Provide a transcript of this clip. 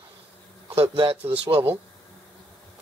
Clip that to the swivel.